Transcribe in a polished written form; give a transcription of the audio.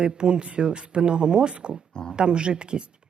Пункцію спинного мозку, там жидкість.